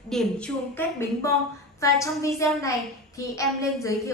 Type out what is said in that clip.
Điểm chuông két bính bong. Và trong video này thì em lên giới thiệu.